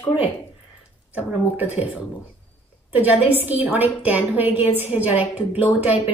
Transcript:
করে তারপরে মুখটা ধুয়ে ফেলবো। তো যাদের স্কিন অনেক ট্যান হয়ে গিয়েছে, যারা একটু গ্লো টাইপের।